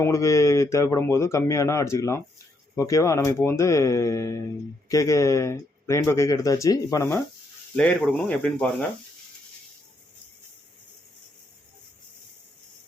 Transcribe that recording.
உங்களுக்கு தேவைப்படும் போது கம்மியானா அடிச்சுக்கலாம். ஓகேவா? நம்ம இப்போ வந்து கேக்கு ரெயின்போ கேக்கு எடுத்தாச்சு. இப்போ நம்ம லேயர் கொடுக்கணும். எப்படின்னு பாருங்கள்.